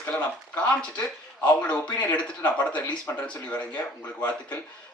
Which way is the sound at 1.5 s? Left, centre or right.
Centre.